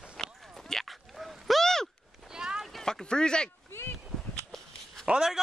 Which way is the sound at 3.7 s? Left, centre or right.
Left.